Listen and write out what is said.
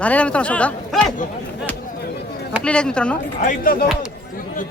झालेला मित्रांनो सौदा, ठोकलेले आहेत मित्रांनो.